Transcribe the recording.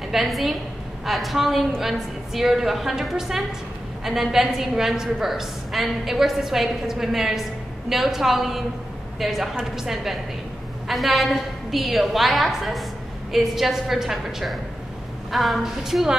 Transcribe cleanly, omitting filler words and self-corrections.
And benzene. Toluene runs 0 to 100%, and then benzene runs reverse. And it works this way because when there's no toluene, there's 100% benzene. And then the y-axis is just for temperature. The two